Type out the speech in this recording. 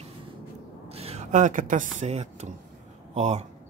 Ah, Catasetum. Ó.